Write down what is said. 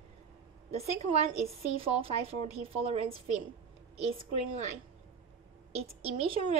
The second one is C4540 fluorescence film. It's green line. Its emission